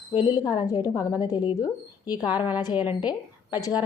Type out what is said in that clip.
వెల్లుల్లి కారం చేయడం కొంతమంది తెలియదు. ఈ కారం ఎలా చేయాలంటే పచ్చికారం.